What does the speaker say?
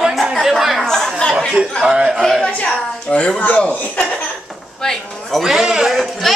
It works. Fuck it. All right, all right. All right, here we go. Wait. Are we doing the red?